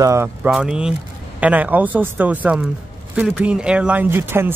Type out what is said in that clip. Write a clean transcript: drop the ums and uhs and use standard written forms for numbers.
The brownie, and I also stole some Philippine airline utensils.